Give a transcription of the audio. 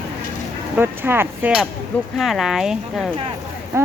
รสชาติแซ่บลูกค้าหลายก็